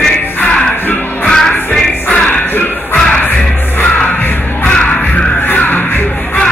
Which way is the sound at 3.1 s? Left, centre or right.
Left.